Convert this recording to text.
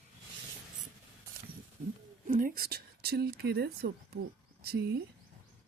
Next ಚಿಲ್ಕಿರೆ ಸೊಪ್ಪು. ಚಿ.